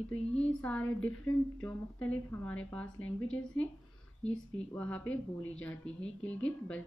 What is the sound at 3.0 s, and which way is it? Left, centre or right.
Speech, left.